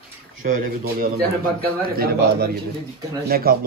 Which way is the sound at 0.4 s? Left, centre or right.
Right.